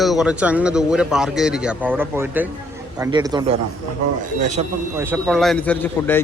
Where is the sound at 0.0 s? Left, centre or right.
Centre; by 4.6 s right.